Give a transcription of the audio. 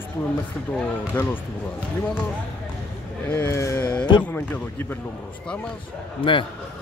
Μέχρι το τέλος του πρωταθλήματος. Έχουμε και το κύπελλο μπροστά μας. Ναι.